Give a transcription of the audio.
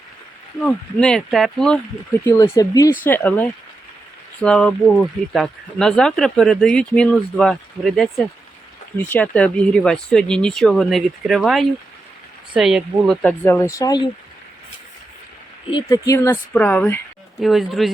Ну, не тепло, хотілося більше, але слава Богу, і так. На завтра передають -2. Прийдеться включати обігрівач. Сьогодні нічого не відкриваю. Все як було, так залишаю. І такі в нас справи. І ось, друзі.